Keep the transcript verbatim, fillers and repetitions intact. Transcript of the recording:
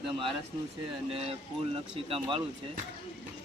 એકદમ આરસનું છે અને ફૂલ નકશીકામ વાળું છે.